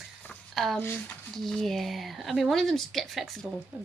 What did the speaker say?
Yeah, I mean, one of them's Get Flexible.